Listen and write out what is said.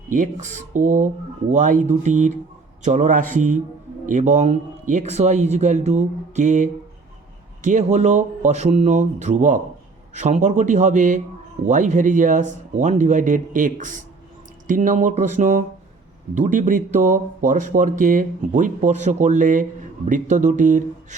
X ও Y দুটির চলরাশি এবং x y is equal to k, k হল অশূন্য ধ্রুবক। সম্পর্কটি হবে y varies as one divided x। 3 নম্বর প্রশ্ন, দুটি বৃত্ত পরস্পরকে বহিঃস্পর্শ করলে বৃত্ত দুটির